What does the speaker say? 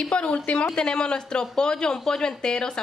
Y por último tenemos nuestro pollo, un pollo entero.